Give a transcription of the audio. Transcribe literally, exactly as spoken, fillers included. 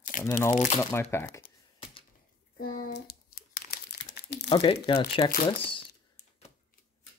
And then I'll open up my pack. Good. Okay, got a checklist.